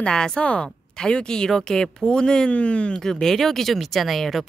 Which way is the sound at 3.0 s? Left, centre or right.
Centre.